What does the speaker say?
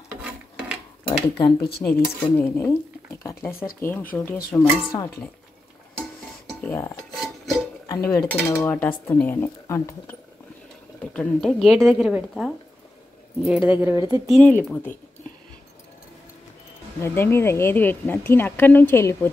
వాటికి కనిపించినవి తీసుకొని పోయినాయి. ఇక అట్లేసరికి ఏం షూట్ చేసిన మనసు రావట్లేదు. ఇక అన్నీ పెడుతున్నావు వాటి వస్తున్నాయి అని అంటారు. పెట్టడంటే గేటు దగ్గర పెడతా, గేటు దగ్గర పెడితే తిని వెళ్ళిపోతాయి. గద్దె మీద ఏది పెట్టినా తిని అక్కడి నుంచి వెళ్ళిపోతాయి.